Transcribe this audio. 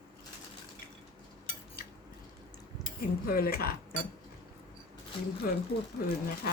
กินเพลินเลยค่ะ กินเพลินพูดเพลินนะคะ